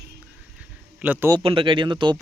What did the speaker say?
இல்லை தோப்புன்ற ஐடியா இருந்தால் தோப்பு.